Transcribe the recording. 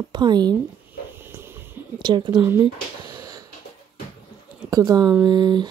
파인. 자, 그 다음에.